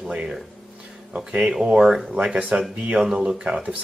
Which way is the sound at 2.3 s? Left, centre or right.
Right.